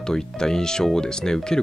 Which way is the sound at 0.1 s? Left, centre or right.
Left.